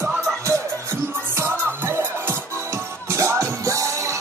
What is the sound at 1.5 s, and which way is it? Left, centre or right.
Music, right.